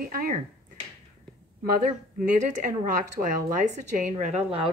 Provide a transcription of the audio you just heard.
The iron. Mother knitted and rocked while Eliza Jane read aloud.